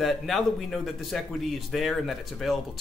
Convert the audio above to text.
That now that we know that this equity is there and that it's available